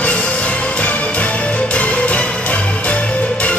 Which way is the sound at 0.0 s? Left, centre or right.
Left.